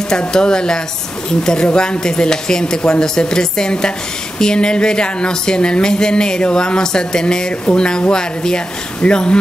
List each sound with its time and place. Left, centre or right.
0.3 s speech: centre